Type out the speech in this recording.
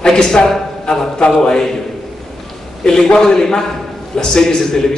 Hay que estar adaptado a ello. El lenguaje de la imagen, las series de televisión.